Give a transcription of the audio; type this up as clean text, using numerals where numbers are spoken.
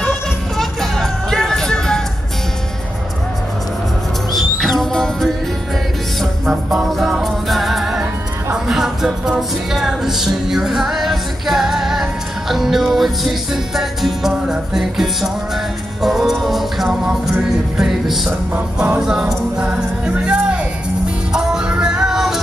Give it to me. So come on, pretty baby, suck my balls all night. I'm hopped up on Cialis and you're high as a kite. I know it tastes infected, but I think it's alright. Oh, come on, pretty baby, suck my balls all night. Here we go! All around.